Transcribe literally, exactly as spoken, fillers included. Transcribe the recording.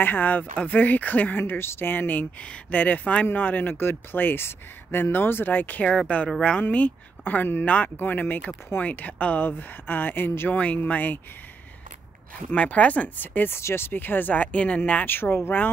I have a very clear understanding that if I'm not in a good place, then those that I care about around me are not going to make a point of uh, enjoying my my presence. It's just because I, in a natural realm,